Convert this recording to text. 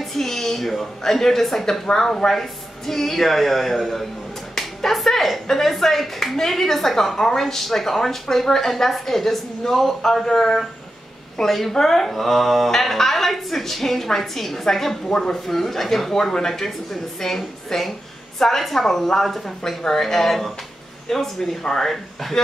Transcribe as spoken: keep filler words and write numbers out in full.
Tea, Yeah. and they're just like the brown rice tea. Yeah, yeah, yeah, yeah. I know that. That's it. And it's like maybe there's like an orange, like an orange flavor, and that's it. There's no other flavor. Ah. And I like to change my tea because I get bored with food. I get bored when I drink something the same thing. So I like to have a lot of different flavor, and it was really hard.